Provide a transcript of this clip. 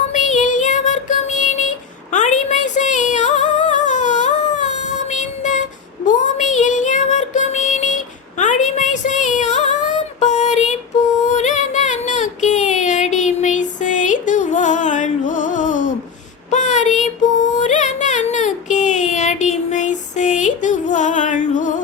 பூமியில் எவர்க்கும் இனி அடிமை செய்யோம். இந்த பூமியில் எவர்க்கும் இனி அடிமை செய்யோம். பரிபூரணனுக்கே அடிமை செய்து வாழ்வோம். பரிபூரணனுக்கே அடிமை செய்து வாழ்வோம்.